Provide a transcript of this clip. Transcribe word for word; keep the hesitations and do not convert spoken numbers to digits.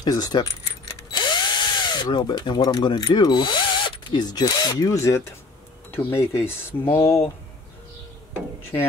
Is a step drill bit. And what I'm gonna do is just use it to make a small channel.